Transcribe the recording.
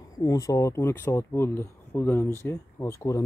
10 soat, 12 soat bo'ldi qo'yganimizga. Hozir ko'ramiz.